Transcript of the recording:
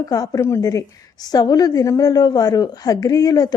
కాపురముండిరి. సౌలు దినములలో వారు హగ్రీయులతో.